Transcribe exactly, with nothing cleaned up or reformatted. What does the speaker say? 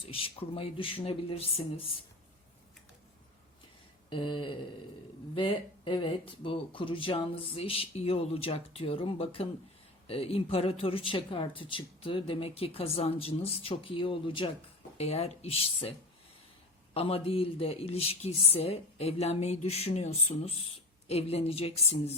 İş kurmayı düşünebilirsiniz. Ee, ve evet, bu kuracağınız iş iyi olacak diyorum. Bakın, e, İmparatoriçe kartı çıktı. Demek ki kazancınız çok iyi olacak eğer işse. Ama değil de ilişki ise evlenmeyi düşünüyorsunuz. Evleneceksiniz.